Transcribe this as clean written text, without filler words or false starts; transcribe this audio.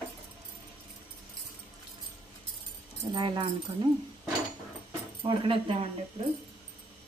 ఇలా ఇలా అనుకొని ఉడకనిద్దామండి ఇప్పుడు.